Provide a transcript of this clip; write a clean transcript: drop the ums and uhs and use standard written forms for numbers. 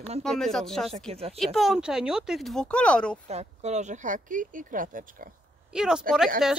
Mamy zatrzaski. I połączeniu tych dwóch kolorów. Tak, w kolorze haki i krateczka. I rozporek też.